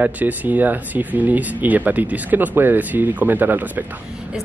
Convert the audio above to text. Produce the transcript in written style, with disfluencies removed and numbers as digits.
SIDA, sífilis y hepatitis. ¿Qué nos puede decir y comentar al respecto?